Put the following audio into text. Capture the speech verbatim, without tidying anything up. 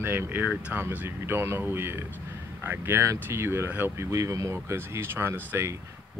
Named Eric Thomas if you don't know who he is. I guarantee you it'll help you even more because he's trying to say.